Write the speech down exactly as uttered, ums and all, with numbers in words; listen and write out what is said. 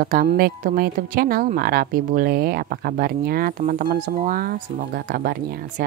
Welcome back to my YouTube channel, Mak Rapi Bule. Apa kabarnya teman-teman semua? Semoga kabarnya sehat.